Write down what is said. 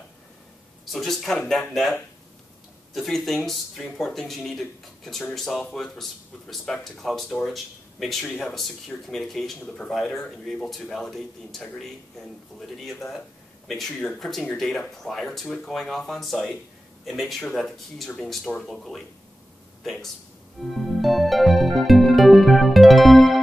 So just kind of net, net, the three important things you need to concern yourself with respect to cloud storage. Make sure you have a secure communication to the provider and you're able to validate the integrity and validity of that. Make sure you're encrypting your data prior to it going off on site, and make sure that the keys are being stored locally. Thanks.